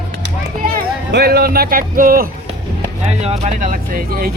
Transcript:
হইল না কাকু। এই যে আমার বাড়িটা লাগছে, এই যে।